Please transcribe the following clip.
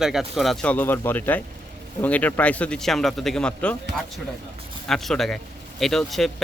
কাজ করা আছে অল ওভার বডিটায় এবং এটার প্রাইসও দিচ্ছি আমরা আপনাদেরকে মাত্র 800 টাকা। 800 টাকায়। এটা হচ্ছে।